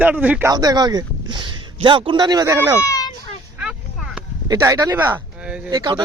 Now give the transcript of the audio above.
তুমি কাউ দেখো আগে, যাও কোনটা নিবা দেখে নাও। এটা এটা নিবা? এই কাউটা।